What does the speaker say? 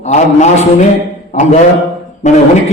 আর না শুনে আমরা মানে অনেক।